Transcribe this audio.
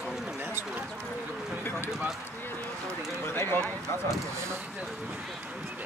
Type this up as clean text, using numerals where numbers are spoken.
But they both.